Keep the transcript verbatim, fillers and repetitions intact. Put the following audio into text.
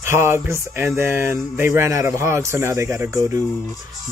Hogs, and then they ran out of hogs, so now they gotta go to